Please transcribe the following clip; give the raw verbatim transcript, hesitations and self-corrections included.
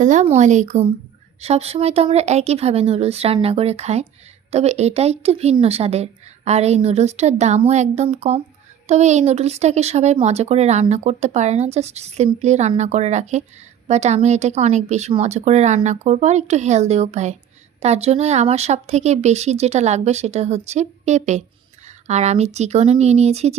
আসসালামু আলাইকুম। সবসময় তো আমরা একইভাবে নুডলস রান্না করে খাই, তবে এটা একটু ভিন্ন স্বাদের। আর এই নুডলসটার দামও একদম কম। তবে এই নুডলসটাকে সবাই মজা করে রান্না করতে পারে না, জাস্ট সিম্পলি রান্না করে রাখে। বাট আমি এটাকে অনেক বেশি মজা করে রান্না করবো আর একটু হেলদি উপায়ে। তার জন্যই আমার সব থেকে বেশি যেটা লাগবে সেটা হচ্ছে পেঁপে। আর আমি চিকেনও নিয়ে নিয়েছি।